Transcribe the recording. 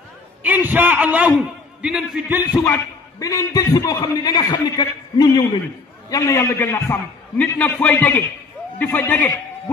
Insha Allahu dinañ fi dellusiwaat beneen dellusi boo xam ne da nga xam ni kat ñun ñëw nañu. Yal na Yàlla gën laa sàmm. Nit nag fooy jege di fa jege.